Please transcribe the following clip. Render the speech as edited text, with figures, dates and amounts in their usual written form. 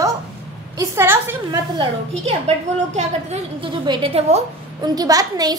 इस तरह से मत लड़ो, ठीक है। बट वो लोग क्या करते थे, उनके जो बेटे थे वो उनकी बात नहीं।